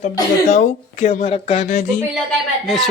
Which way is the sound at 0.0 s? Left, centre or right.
Left.